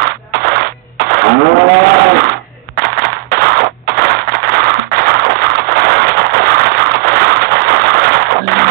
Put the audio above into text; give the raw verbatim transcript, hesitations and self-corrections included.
And